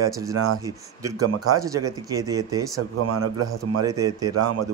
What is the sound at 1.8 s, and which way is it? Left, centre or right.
Speech, right.